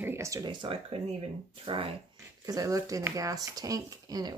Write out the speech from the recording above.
Here yesterday, so I couldn't even try because I looked in the gas tank and it